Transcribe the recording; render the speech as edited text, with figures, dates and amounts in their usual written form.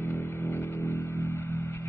(no speech)